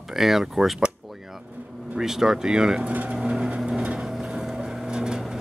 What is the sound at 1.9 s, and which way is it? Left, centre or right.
Speech, centre.